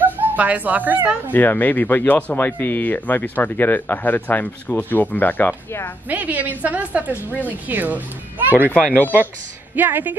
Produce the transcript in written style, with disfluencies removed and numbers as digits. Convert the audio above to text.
Buy his locker stuff? Yeah, maybe, but you also might be smart to get it ahead of time if schools do open back up. Yeah, maybe. I mean, some of the stuff is really cute. What do we find? Notebooks? Yeah, I think